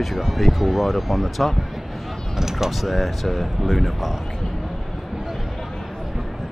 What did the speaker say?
You've got people right up on the top and across there to Luna Park.